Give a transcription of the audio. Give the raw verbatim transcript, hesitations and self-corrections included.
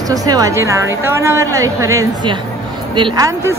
Esto se va a llenar. Ahorita van a ver la diferencia del antes.